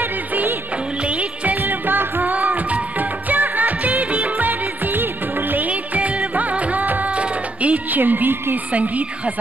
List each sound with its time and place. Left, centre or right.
1.0 s music: right
2.3 s music: right